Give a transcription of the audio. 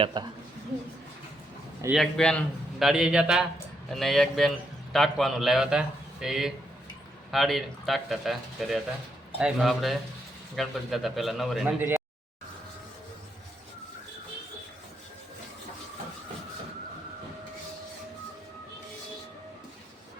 હતા. એક બેન દાડીએ ગયા હતા અને એક બેન ટાંકવાનું લાવ્યા હતા, તે સાડી ટાંકતા હતા ઘરે હતા. તો આપણે ગણપતિ દાદા પહેલાં નવરે. મંદિર.